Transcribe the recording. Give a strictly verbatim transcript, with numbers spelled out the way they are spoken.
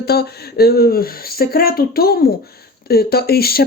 То е, секрет у тому, е, то і ще.